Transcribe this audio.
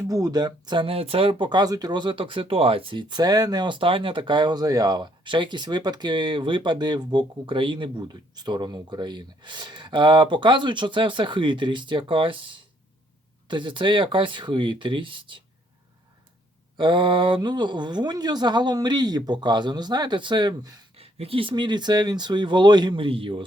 Буде. Це не це показують розвиток ситуації. Це не остання така його заява. Ще якісь випади в бок України будуть, в сторону України. Показують, що це все хитрість якась. Це якась хитрість. Ну, Вуньо загалом мрії показує. Ну, знаєте, це в якійсь мірі це він свої вологі мрії.